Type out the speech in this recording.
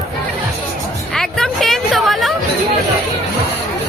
একদম টেম তো বলো।